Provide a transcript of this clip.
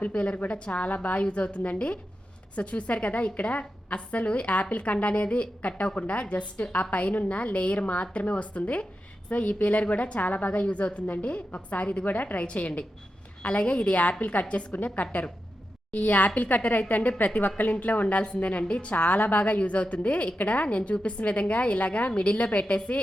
Peeler కూడా చాలా బాగా యూజ్ అవుతుందండి. సో చూసారు కదా, ఇక్కడ అస్సలు యాపిల్ కండ అనేది కట్ అవ్వకుండా జస్ట్ ఆ పైనున్న లేయర్ మాత్రమే వస్తుంది. సో ఈ పీలర్ కూడా చాలా బాగా యూజ్ అవుతుందండి. ఒకసారి ఇది కూడా ట్రై చేయండి. అలాగే ఇది యాపిల్ కట్ చేసుకునే కట్టరు. ఈ యాపిల్ కట్టర్ అయితే అండి ప్రతి ఒక్కరి ఇంట్లో ఉండాల్సిందేనండి. చాలా బాగా యూజ్ అవుతుంది. ఇక్కడ నేను చూపిస్తున్న విధంగా ఇలాగా మిడిల్లో పెట్టేసి.